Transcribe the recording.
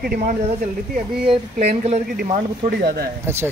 की डिमांड ज़्यादा चल रही थी, अभी ये प्लेन कलर की डिमांड थोड़ी ज़्यादा है। अच्छा।